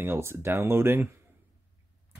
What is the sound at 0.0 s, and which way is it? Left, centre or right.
Speech, right.